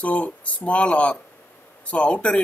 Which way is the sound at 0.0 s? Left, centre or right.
Left.